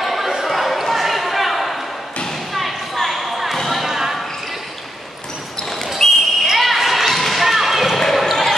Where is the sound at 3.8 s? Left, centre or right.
Centre.